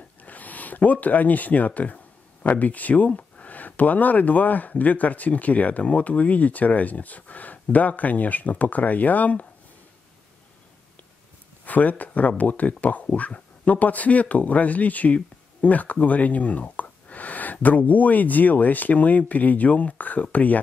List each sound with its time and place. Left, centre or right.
0.2 s a sound: left
1.0 s speech: left
11.6 s speech: left